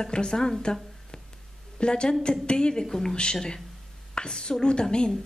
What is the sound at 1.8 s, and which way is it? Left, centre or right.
A woman's voice, left.